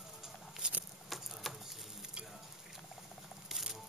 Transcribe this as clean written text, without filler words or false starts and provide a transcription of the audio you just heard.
这样就是一个。